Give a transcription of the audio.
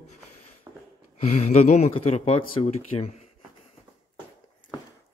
До дома, который по акции у реки.